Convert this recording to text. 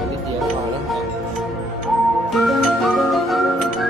นิดเดียวพอแล้ว